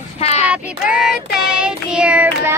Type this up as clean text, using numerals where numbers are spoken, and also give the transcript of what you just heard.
Happy birthday, dear.